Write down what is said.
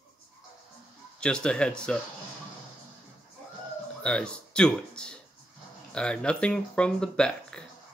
Just a heads up. Alright, let's do it. Alright, nothing from the back.